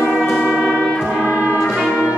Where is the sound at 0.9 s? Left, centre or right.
Centre.